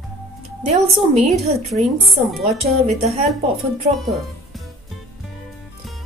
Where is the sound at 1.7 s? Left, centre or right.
Centre.